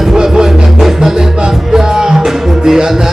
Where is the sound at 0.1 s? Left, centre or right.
Centre.